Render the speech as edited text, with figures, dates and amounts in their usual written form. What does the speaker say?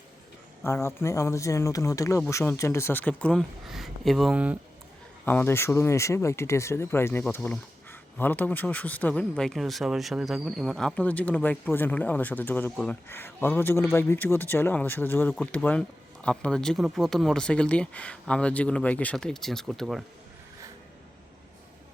আর আপনি আমাদের চ্যানেল নতুন হতে গেলে অবশ্যই আমাদের চ্যানেলটি সাবস্ক্রাইব করুন এবং আমাদের শোরুমে এসে বাইকটি টেস্ট রেখে প্রাইস নিয়ে কথা বলুন। ভালো থাকবেন সবাই, সুস্থ থাকবেন, বাইক নিয়ে সবার সাথে থাকবেন এবং আপনাদের যে কোনো বাইক প্রয়োজন হলে আমাদের সাথে যোগাযোগ করবেন, অথবা যে কোনো বাইক বিক্রি করতে চাইলে আমাদের সাথে যোগাযোগ করতে পারেন। আপনাদের যে কোনো পুরাতন মোটরসাইকেল দিয়ে আমাদের যে কোনো বাইকের সাথে এক্সচেঞ্জ করতে পারেন।